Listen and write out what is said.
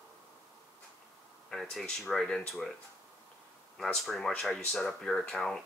And it takes you right into it. And that's pretty much how you set up your account.